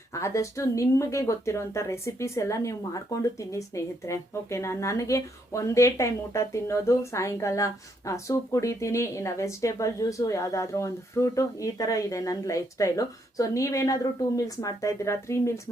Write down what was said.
ಆದಷ್ಟು ನಿಮಗೆ ಗೊತ್ತಿರುವಂಥ ರೆಸಿಪೀಸ್ ಎಲ್ಲ ನೀವು ಮಾಡಿಕೊಂಡು ತಿನ್ನಿ ಸ್ನೇಹಿತರೆ, ಓಕೆನಾ? ನನಗೆ ಒಂದೇ ಟೈಮ್ ಊಟ ತಿನ್ನೋದು, ಸಾಯಂಕಾಲ ಸೂಪ್ ಕುಡಿತೀನಿ, ಇನ್ನು ವೆಜಿಟೇಬಲ್ ಜ್ಯೂಸು, ಯಾವುದಾದ್ರೂ ಒಂದು ಫ್ರೂಟು, ಈ ಥರ ಇದೆ ನನ್ನ life style. So ನೀವೇನಾದರೂ 2 ಮೀಲ್ಸ್ ಮಾಡ್ತಾ ಇದ್ದೀರಾ, 3 ಮೀಲ್ಸ್.